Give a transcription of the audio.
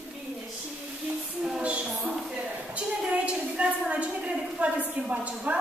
Bine și ei singuri suferă. Cine de aici, ridicați mâna, cine crede că poate schimba ceva?